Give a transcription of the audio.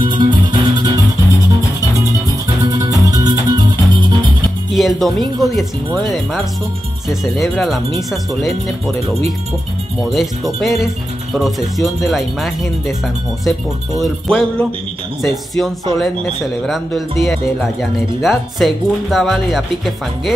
Y el domingo 19 de marzo se celebra la misa solemne por el obispo Modesto Pérez, procesión de la imagen de San José por todo el pueblo, sesión solemne celebrando el Día de la Llaneridad, segunda válida pique fanguero.